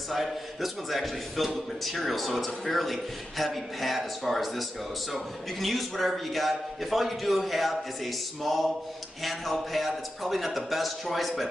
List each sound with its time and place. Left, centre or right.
0.1 s a man's voice: centre